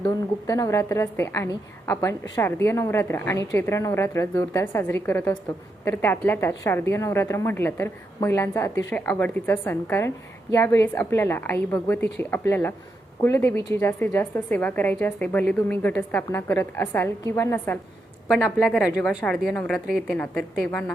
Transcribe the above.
दोन गुप्त नवरात्र असते आणि आपण शारदीय नवरात्र आणि चैत्र नवरात्र जोरदार साजरी करत असतो. तर त्यातल्या त्यात शारदीय नवरात्र म्हटलं तर महिलांचा अतिशय आवडतीचा सण, कारण यावेळेस आपल्याला आई भगवतीची, आपल्याला कुलदेवीची जास्तीत जास्त सेवा करायची असते. भले तुम्ही घटस्थापना करत असाल किंवा नसाल, पण आपल्या घरात जेव्हा शारदीय नवरात्र येते ना, तर तेव्हा ना.